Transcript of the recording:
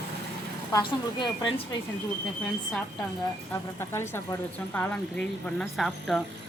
பசங்களுக்கு French fry செஞ்சு கொடுத்தேன். ஃப்ரெண்ட்ஸ் சாப்பிட்டாங்க. அப்புறம் தக்காளி சாப்பாடு வச்சோம். காளான் கிரேவி பண்ணால் சாப்பிட்டோம்.